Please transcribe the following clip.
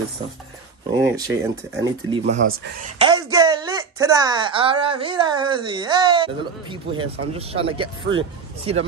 Stuff. I ain't straight into. I need to leave my house. It's getting lit tonight. All right, hey. There's a lot of people here, so I'm just trying to get through. See the.